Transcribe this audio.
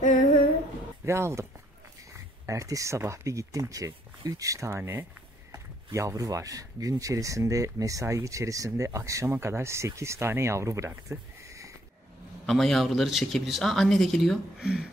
Ve aldım. Ertesi sabah bir gittim ki 3 tane yavru var. Gün içerisinde, mesai içerisinde akşama kadar 8 tane yavru bıraktı. Ama yavruları çekebiliriz. Aa, anne de geliyor.